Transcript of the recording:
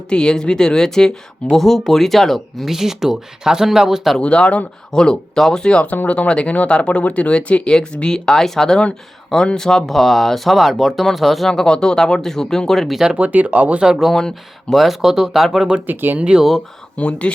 এক্সবিতে রয়েছে বহু পরিচালক বিশিষ্ট শাসন ব্যবস্থার উদাহরণ হলো। তো অবশ্যই অপশানগুলো তোমরা দেখে নিও। তার পরবর্তী রয়েছে XBI সাধারণ সভার বর্তমান সদস্য সংখ্যা কত? তারপর সুপ্রিম কোর্টের বিচারপতির অবসর গ্রহণ বয়স কত? তার পরবর্তী কেন্দ্রীয় মন্ত্রী।